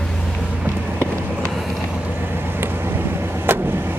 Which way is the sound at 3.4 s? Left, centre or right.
Right.